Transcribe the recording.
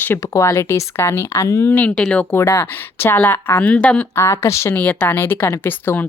Qualities కానీ అన్నింటిలో కూడా చాలా అందం, ఆకర్షణీయత అనేది కనిపిస్తూ ఉంటుంది.